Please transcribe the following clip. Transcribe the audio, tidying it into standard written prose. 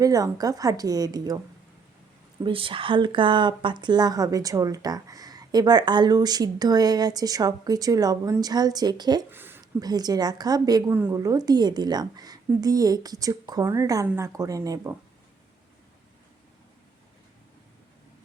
লঙ্কা ফাটিয়ে দিও, বেশ হালকা পাতলা হবে ঝোলটা। এবার আলু সিদ্ধ হয়ে গেছে, সব কিছু লবণ ঝাল চেখে ভেজে রাখা বেগুনগুলো দিয়ে দিলাম। দিয়ে কিছুক্ষণ রান্না করে নেব।